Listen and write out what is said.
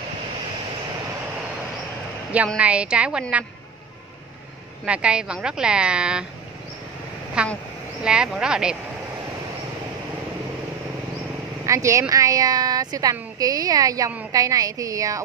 Dòng này trái quanh năm mà cây vẫn rất là thân, lá vẫn rất là đẹp. Anh chị em ai sưu tầm cái dòng cây này thì.